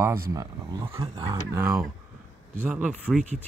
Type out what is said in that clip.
Elasma. Look at that now. Does that look freaky to